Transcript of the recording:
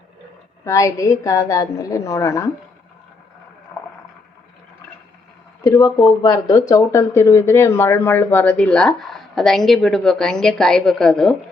ಕಾಯಲಿ, ಕಾದಾದಮೇಲೆ ನೋಡೋಣ. ತಿರುವಕ್ಕೆ ಹೋಗ್ಬಾರ್ದು, ಚೌಟಲ್ಲಿ ತಿರುವಿದ್ರೆ ಮರಳು ಮರಳು ಬರೋದಿಲ್ಲ. ಅದು ಹಂಗೆ ಬಿಡಬೇಕು, ಹಂಗೆ ಕಾಯ್ಬೇಕು ಅದು.